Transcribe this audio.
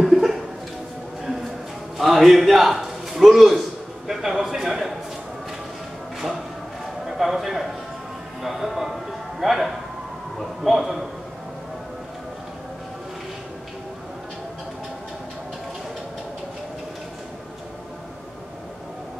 Akhirnya lulus. Kertas hosnya nggak ada. Hah? Kertas hosnya nggak ada. Nggak ada, Pak. Nggak ada. Oh, sono.